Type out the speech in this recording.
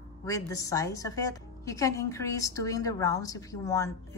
with the size of it. You can increase doing the rounds if you want.